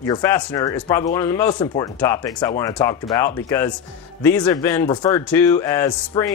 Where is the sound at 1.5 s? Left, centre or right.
Left.